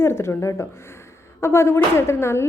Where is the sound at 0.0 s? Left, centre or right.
Left.